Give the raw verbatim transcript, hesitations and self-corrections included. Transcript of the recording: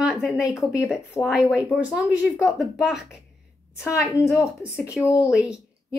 Might think they could be a bit flyaway, but as long as you've got the back tightened up securely, you